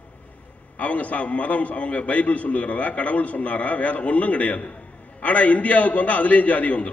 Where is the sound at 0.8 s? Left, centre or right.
Left.